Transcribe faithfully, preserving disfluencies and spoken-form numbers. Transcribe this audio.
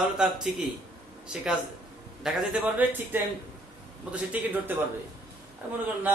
তাহলে তার ঠিকই সে কাজ ঢাকা যেতে পারবে, ঠিক টাইম মতো সে টিকিট ধরতে পারবে। আর মনে করেন না।